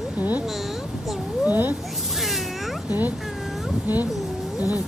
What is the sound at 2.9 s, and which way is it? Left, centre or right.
Cat, right.